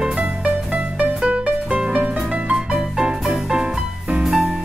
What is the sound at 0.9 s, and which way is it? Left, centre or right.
Music, right.